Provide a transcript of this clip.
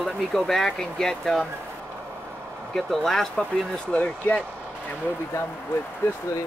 Let me go back and get the last puppy in this litter, Jet, and we'll be done with this litter.